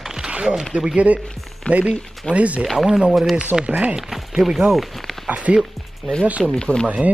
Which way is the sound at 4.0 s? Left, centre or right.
Centre.